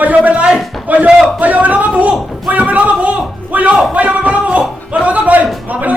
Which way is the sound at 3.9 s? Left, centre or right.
Right.